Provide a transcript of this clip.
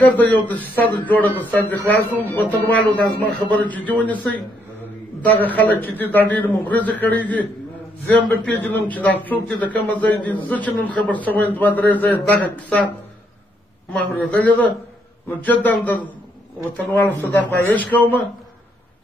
ګرده یو دسیسه ده جوړه ده، سر دې خلاص. وطنوالو، دا زما خبره جدي ونیسئ. دغه خلک چې دي دا ډېرې مبرزې کړې دي. زه هم نه پېژنم چې دا څوک دي، د کومه ځای دي. زه چې نن خبر شوی یم، دوه درې ځایه دغه کیسه ما اورېدلې ده. نو جدا د وطنوالو څخه دا خواهش کوم.